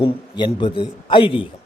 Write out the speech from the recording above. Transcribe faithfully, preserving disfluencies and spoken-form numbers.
என்பது ஐதீகம்.